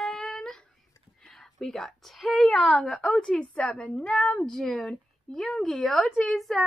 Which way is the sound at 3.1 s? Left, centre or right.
Centre.